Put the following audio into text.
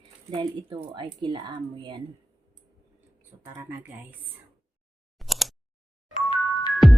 Dahil ito ay kilaamo yan. So tara na guys.